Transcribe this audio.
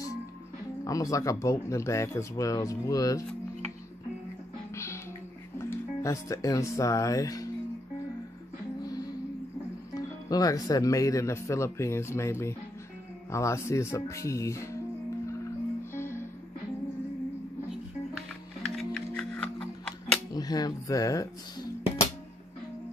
Almost like a boat in the back as well as wood. That's the inside. Look like I said, made in the Philippines, maybe. All I see is a P. We have that.